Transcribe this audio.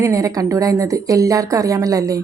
നേരെ കണ്ടുകൂടാ എന്നത് എല്ലാവർക്കും അറിയാമല്ലോ അല്ലേ?